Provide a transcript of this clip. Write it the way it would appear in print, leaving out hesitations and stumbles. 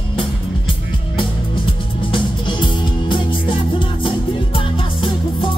Big step and I take you back, I slip and fall.